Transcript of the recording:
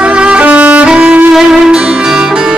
(no speech)